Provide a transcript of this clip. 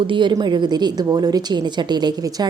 പുതിയൊരു മെഴുകുതിരി ഇതുപോലൊരു ചീനച്ചട്ടിയിലേക്ക് വെച്ച്.